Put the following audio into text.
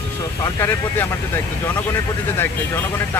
সরকারের প্রতি আমার যে দায়িত্ব, জনগণের প্রতি যে দায়িত্ব, জনগণের।